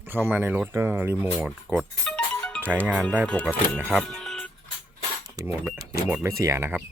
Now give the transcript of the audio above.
เข้ามาในรถก็รีโมทกด ใช้งานได้ปกตินะครับ รีโมทไม่เสียนะครับ